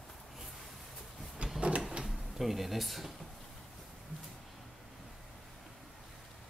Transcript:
トイレです。